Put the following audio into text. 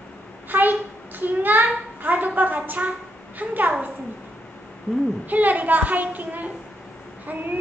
하이킹을 가족과 같이 함께하고 있습니다. 힐러리가 하이킹을 한.